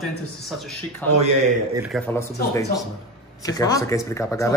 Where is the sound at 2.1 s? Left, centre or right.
Centre.